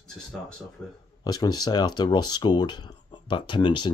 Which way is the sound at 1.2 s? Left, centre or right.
Centre.